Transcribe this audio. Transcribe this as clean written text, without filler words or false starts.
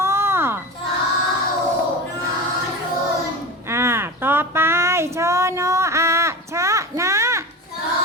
ต่อไปชอนออะชะนะ